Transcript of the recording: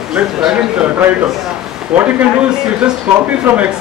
I didn't try it out. What you can do is you just copy from Excel.